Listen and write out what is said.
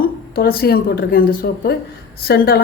துளசியும் போட்டிருக்கேன். இந்த சோப்பு செண்டெல்லாம்.